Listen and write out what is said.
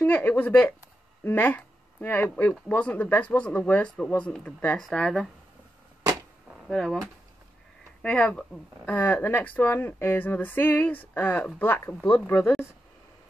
It was a bit meh. Yeah, it wasn't the best, wasn't the worst, but wasn't the best either. But oh well. We have the next one is another series, Black Blood Brothers.